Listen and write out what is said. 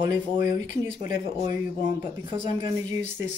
Olive oil, you can use whatever oil you want, but because I'm going to use this